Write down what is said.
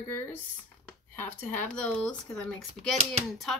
Burgers. Have to have those because I make spaghetti and tacos.